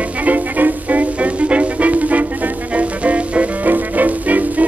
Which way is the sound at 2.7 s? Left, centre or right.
Right.